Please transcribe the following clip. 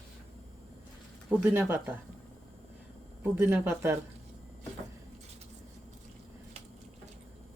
পুদিনা পাতা, পুদিনা পাতার।